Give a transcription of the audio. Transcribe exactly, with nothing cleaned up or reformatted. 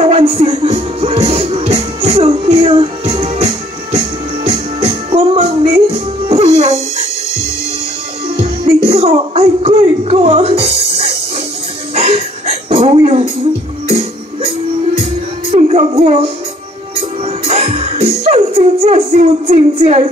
完成。师兄，我问你，不用，你敢有爱过我？不用，你佮我，咱真正是有真正的。